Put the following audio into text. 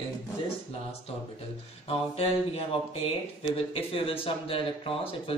In this last orbital. Now till we have obtained, if we will sum the electrons, it will